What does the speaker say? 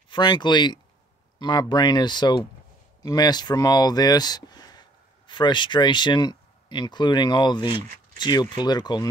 Frankly, my brain is so messed from all this frustration, including all the geopolitical